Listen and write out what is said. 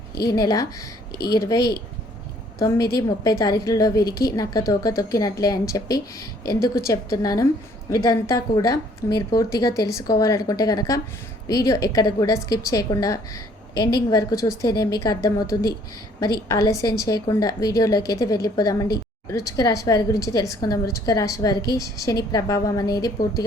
ఈ నెల 29, 30 తారీఖులలో వీరికి నక్కతోక తొక్కినట్లే అని చెప్పి ఎందుకు చెప్తున్నాను, ఇదంతా కూడా మీరు పూర్తిగా తెలుసుకోవాలనుకుంటే కనుక వీడియో ఎక్కడ కూడా స్కిప్ చేయకుండా ఎండింగ్ వరకు చూస్తేనే మీకు అర్థమవుతుంది. మరి ఆలస్యం చేయకుండా వీడియోలోకి అయితే వెళ్ళిపోదామండి. వృశ్చిక రాశి వారి గురించి తెలుసుకుందాం. వృశ్చిక రాశి వారికి శని ప్రభావం అనేది పూర్తిగా.